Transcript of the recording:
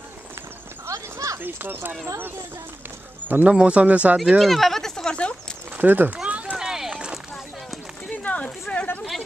धन्न मौसमले साथ दियो। किन बाबा त्यस्तो गर्छौ? त्यही त। तिमी न तिम्रो एउटा पनि।